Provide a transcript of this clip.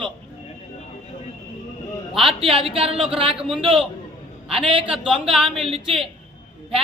Party అధికారంలోకి రాకముందు అనేక దొంగ హామీలు ఇచ్చి.